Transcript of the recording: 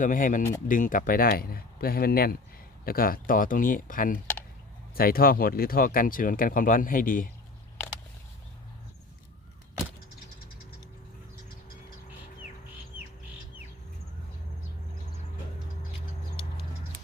พื่อไม่ให้มันดึงกลับไปได้นะเพื่อให้มันแน่น แล้วก็ต่อตรงนี้พัน ใส่ท่อหดหรือท่อกันฉนวนกันความร้อนให้ดี